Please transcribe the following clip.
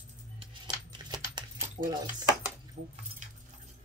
What else?